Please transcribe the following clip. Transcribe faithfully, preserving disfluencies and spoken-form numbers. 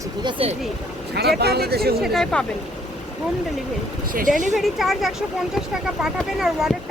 ঠিক আছে? জি। সারা বাংলাদেশে যেটা দেখছেন সেটাই পাবেন। Home delivery. শেষ। ডেলিভারি চার্জ একশো পঞ্চাশ টাকা পাঠাবেন আর অর্ডারটা।